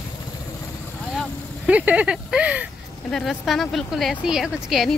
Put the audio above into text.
इधर रास्ता ना बिल्कुल ऐसी है, कुछ कह नहीं।